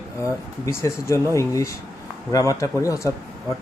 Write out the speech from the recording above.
বিসিএসের জন্য ইংলিশ গ্রামারটা পড়ি, অর্থাৎ।